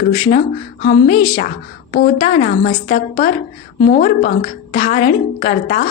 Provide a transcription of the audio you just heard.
કૃષ્ણ હંમેશા પોતાના મસ્તક પર મોરપંખ ધારણ કરતા.